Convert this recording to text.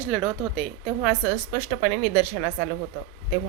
लढवत होते तेव्हा असं स्पष्टपणे निदर्शनास आलं होतं. तेव्हा.